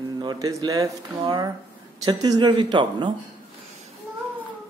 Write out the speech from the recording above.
What is left more? Chhattisgarh we talked, no? No.